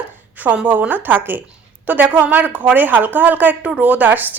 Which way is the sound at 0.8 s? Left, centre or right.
Right.